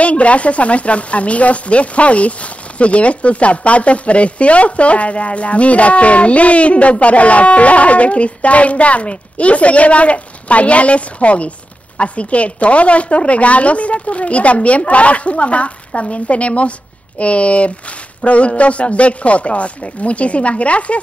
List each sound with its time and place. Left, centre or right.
0.0 s speech: left